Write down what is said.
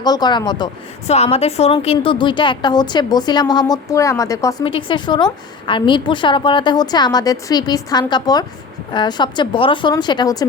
পাগল করার মতো। সো আমাদের শোরুম কিন্তু দুইটা, একটা হচ্ছে বসিলা মোহাম্মদপুরে আমাদের কসমেটিক্সের শোরুম, আর মিরপুর শেওড়াপাড়াতে হচ্ছে আমাদের থ্রি পিস থান কাপড় সবচেয়ে বড় শোরুম, সেটা হচ্ছে।